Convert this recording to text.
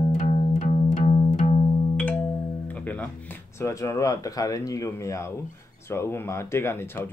Okay နော်။ဆိုတော့ကျွန်တော်တို့ကတခါတည်းညှိလို့မရဘူး။ဆိုတော့ဥပမာ1ကနေ6။